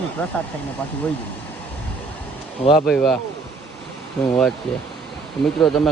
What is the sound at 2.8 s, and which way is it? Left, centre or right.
Speech, centre.